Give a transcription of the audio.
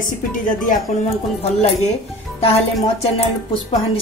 ରେସିପିଟି ଯଦି ଆପଣମାନଙ୍କୁ ଭଲ ଲାଗେ, ତାହେଲେ ମୋ ଚ୍ୟାନେଲ ପୁଷ୍ପହାଣ୍ଡି।